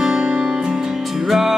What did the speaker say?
To